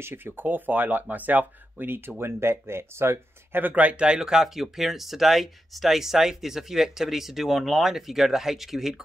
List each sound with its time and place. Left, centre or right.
0.0 s speech: right
3.9 s speech: right
4.2 s speech: centre